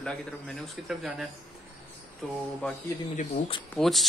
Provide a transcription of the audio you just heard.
की तरफ, मैंने उसकी तरफ जाना है। तो बाकी अभी मुझे भूख बहुत।